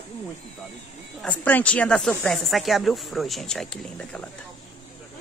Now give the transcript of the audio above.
As plantinhas da sofrência. Essa aqui abriu flor, gente. Olha que linda que ela tá.